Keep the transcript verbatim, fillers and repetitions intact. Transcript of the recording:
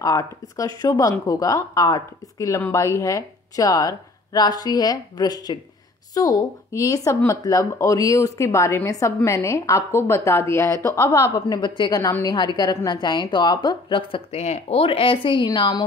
आठ। इसका शुभ अंक होगा आठ। इसकी लंबाई है चार। राशि है वृश्चिक। सो, ये सब मतलब और ये उसके बारे में सब मैंने आपको बता दिया है। तो अब आप अपने बच्चे का नाम निहारिका रखना चाहें तो आप रख सकते हैं। और ऐसे ही नामों।